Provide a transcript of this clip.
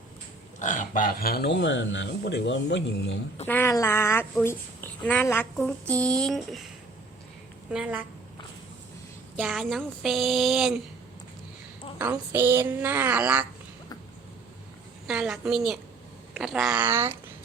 อ้าปากหานมนั่นน่ะมันบ่ได้ว่ามันบ่หิวนม น่ารัก อุ๊ย น่ารักกุ้งกิ้ง น่ารัก อย่าน้องเฟน น้องเฟนน่ารัก น่ารักไหมเนี่ย น่ารัก